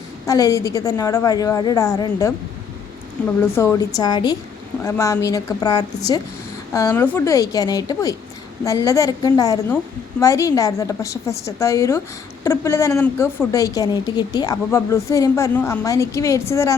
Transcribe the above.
നല്ല രീതിക്ക് തന്നെ അവിടെ വഴിപാടിടാറുണ്ട്. ബബ്ലൂസ് ഓടിച്ചാടി മാമീനൊക്കെ പ്രാർത്ഥിച്ച് നമ്മൾ ഫുഡ് കഴിക്കാനായിട്ട് പോയി. നല്ല തിരക്കുണ്ടായിരുന്നു, വരി ഉണ്ടായിരുന്നു കേട്ടോ. പക്ഷെ ഫസ്റ്റത്തെ ഒരു ട്രിപ്പിൽ തന്നെ നമുക്ക് ഫുഡ് കഴിക്കാനായിട്ട് കിട്ടി. അപ്പോൾ ബബ്ലൂസ് വരും പറഞ്ഞു, അമ്മ എനിക്ക് മേടിച്ച് തരാൻ.